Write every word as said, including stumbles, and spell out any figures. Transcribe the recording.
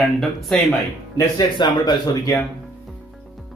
രണ്ടും സെയിം ആയി. Next example പരിശോധിക്കാം.